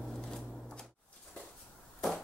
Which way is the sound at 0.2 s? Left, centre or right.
Centre.